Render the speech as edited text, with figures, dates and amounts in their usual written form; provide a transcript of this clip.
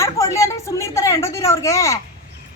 ಕೊಡ್ಲಿ ಅಂದ್ರೆ ಸುಮ್ಮನೆ ಇರ್ತಾರೆ ಎಂಡೋದಿರ ಅವ್ರಿಗೆ.